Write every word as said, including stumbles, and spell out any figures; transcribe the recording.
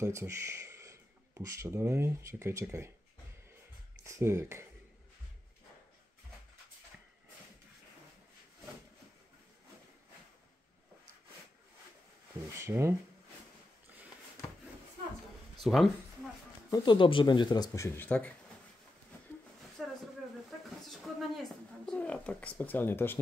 Tutaj coś puszczę dalej. Czekaj, czekaj. Cyk. Proszę. Słucham? No to dobrze będzie teraz posiedzieć, tak? Zaraz zrobię obiad, tak? Chociaż głodna nie jestem, powiem ci. No ja tak specjalnie też nie.